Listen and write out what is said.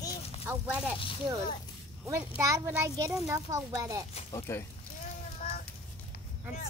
I'll wet it soon. Dad, when I get enough, I'll wet it. Okay. I'm